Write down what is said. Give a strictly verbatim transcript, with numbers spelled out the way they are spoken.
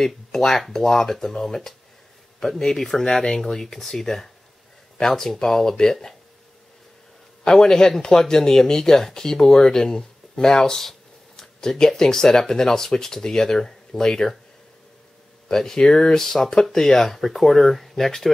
Black blob at the moment, but maybe from that angle you can see the bouncing ball a bit. I went ahead and plugged in the Amiga keyboard and mouse to get things set up, and then I'll switch to the other later. But here's, I'll put the uh, recorder next to it.